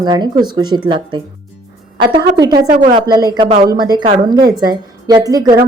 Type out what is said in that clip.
आणि खुसखुशीत लागते. आता हा पिठाचा गोळा आपल्याला एका बाउलमध्ये काढून घ्यायचा आहे. यातली गरम